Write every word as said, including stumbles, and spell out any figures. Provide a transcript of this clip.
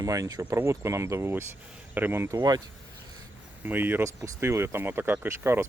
Немає нічого. Проводку нам довелось ремонтувати. Ми її розпустили, там отака кишка.